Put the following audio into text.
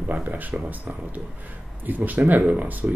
Vágásra használható. Itt most nem erről van szó.